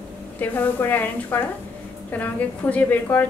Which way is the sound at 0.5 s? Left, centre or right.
Left.